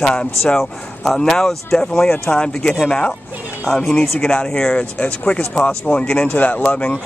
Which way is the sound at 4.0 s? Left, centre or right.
Left.